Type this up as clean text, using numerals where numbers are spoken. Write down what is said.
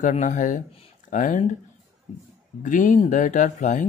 करना है। And green that are flying.